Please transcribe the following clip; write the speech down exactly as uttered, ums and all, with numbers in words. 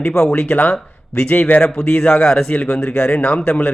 கண்டிப்பாக ஒழிக்கலாம். விஜய் வேற புதிதாக அரசியலுக்கு வந்திருக்காரு. நாம் தமிழர்.